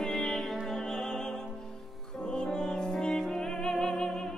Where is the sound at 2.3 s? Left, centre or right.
Centre.